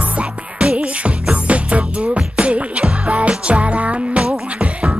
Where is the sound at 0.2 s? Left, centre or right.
Centre.